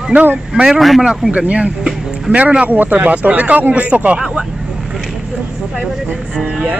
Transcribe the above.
No, mayroon naman akong ganyan. Meron akong water bottle. Ikaw kung gusto ko. 500 ml.